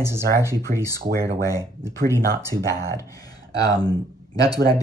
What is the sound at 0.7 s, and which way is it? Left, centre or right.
Speech, right.